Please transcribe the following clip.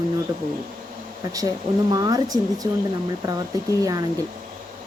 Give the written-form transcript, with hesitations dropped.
മുന്നോട്ട് പോകും. പക്ഷേ ഒന്ന് മാറി ചിന്തിച്ചുകൊണ്ട് നമ്മൾ പ്രവർത്തിക്കുകയാണെങ്കിൽ.